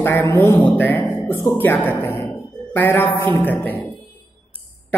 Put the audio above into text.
होता है, मोम होता है, उसको क्या कहते हैं? पैराफिन कहते हैं।